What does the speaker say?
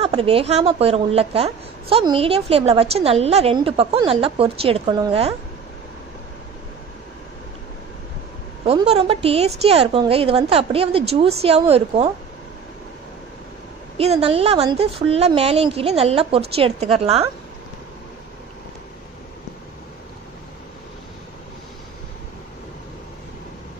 அப்புறம் வேகாமல் போயிடும் உள்ளக்க. ஸோ மீடியம் ஃப்ளேமில் வச்சு நல்லா ரெண்டு பக்கம் நல்லா பொரிச்சு எடுக்கணுங்க. ரொம்ப ரொம்ப டேஸ்டியாக இருக்குங்க. இது வந்து அப்படியே வந்து ஜூஸியாகவும் இருக்கும். இது நல்லா வந்து ஃபுல்லாக மேலேயும் கீழே நல்லா பொரிச்சு எடுத்துக்கலாம்.